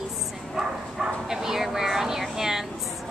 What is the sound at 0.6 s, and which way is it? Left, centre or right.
Bow-wow, centre.